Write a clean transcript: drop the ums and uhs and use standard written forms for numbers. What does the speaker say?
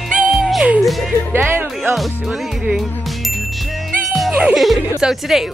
Yeah, it'll be, oh, what are you doing? So today